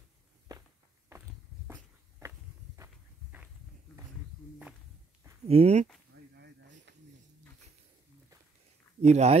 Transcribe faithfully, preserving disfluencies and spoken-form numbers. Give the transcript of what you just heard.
ఉమ్. ఈ రాయి.